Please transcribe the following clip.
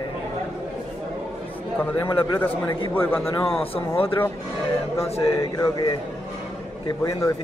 Cuando tenemos la pelota somos un equipo y cuando no somos otro. Entonces creo que pudiendo